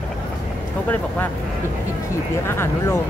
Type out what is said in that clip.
เขาก็เลยบอกว่าอีกขีดเดียวอนุโลม